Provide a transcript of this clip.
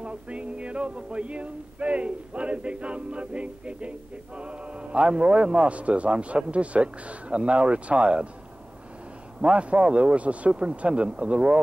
I'll sing it over for you. Say, what has become of Hinky Dinky Paw? I'm Roy Masters. I'm 76 and now retired. My father was the superintendent of the Royal